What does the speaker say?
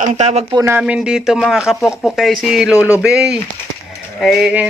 Ang tawag po namin dito mga kapokpok ay si Lolo Bay. Eh,